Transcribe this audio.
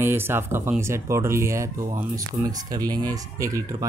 ये साफ का फंगिसाइड पाउडर लिया है, तो हम इसको मिक्स कर लेंगे इस 1 लीटर पानी।